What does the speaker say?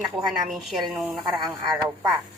Nakuha namin shell nung nakaraang araw pa.